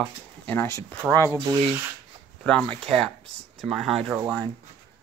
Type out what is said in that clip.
And I should probably put on my caps to my hydroline.